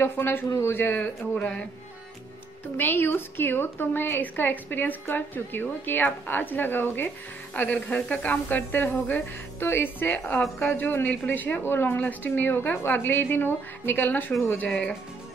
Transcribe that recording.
Of होना शुरू हो रहा है। तो मैं यूज़ की हूँ तो मैं इसका एक्सपीरियंस कर चुकी हूँ कि आप आज लगाओगे, अगर घर का काम करते रहोगे तो इससे आपका जो नेल पॉलिश है वो लॉन्ग लास्टिंग नहीं होगा, वो अगले ही दिन वो निकलना शुरू हो जाएगा।